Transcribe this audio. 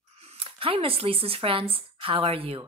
Hi, Miss Lisa's friends. How are you?